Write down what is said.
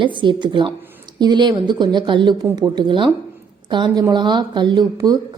சேர்த்துக்கலாம். இதிலே வந்து கொஞ்சம் கல்லுப்பும் போட்டுக்கலாம். காஞ்ச மிளகா, கல்லுப்பு,